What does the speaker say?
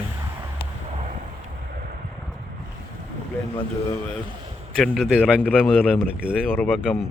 Plane வந்து சென்றது இறங்குற ஏறம் இருக்குது. ஒரு பக்கம்.